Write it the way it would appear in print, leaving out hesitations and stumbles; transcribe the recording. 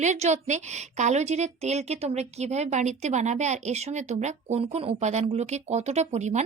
চুলের যত্নে কালো জিরের তেলকে তোমরা কীভাবে বাড়িতে বানাবে আর এর সঙ্গে তোমরা কোন কোন উপাদানগুলোকে কতটা পরিমাণ।